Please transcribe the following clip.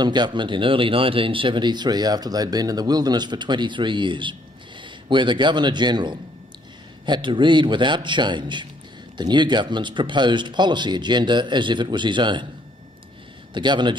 Government in early 1973 after they'd been in the wilderness for 23 years, where the Governor-General had to read without change the new government's proposed policy agenda as if it was his own. The Governor